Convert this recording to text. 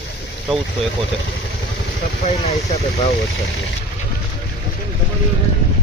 1471. સફાઈના હિસાબે ભાવ ઓછો છે.